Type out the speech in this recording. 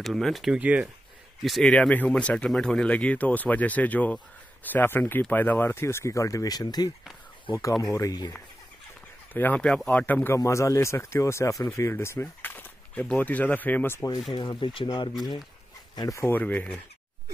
Settlement, क्योंकि इस area में ह्यूमन सेटलमेंट होने लगी तो उस वजह से जो सैफरन की पैदावार थी, उसकी कल्टीवेशन थी, वो कम हो रही है। तो यहाँ पे आप आटम का मज़ा ले सकते हो सैफरन फील्ड इसमें। ये बहुत ही ज़्यादा फेमस पॉइंट है। यहाँ पे चिनार भी है एंड फोर way है।